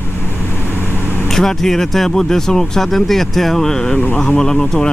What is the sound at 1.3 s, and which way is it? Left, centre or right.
Speech, centre.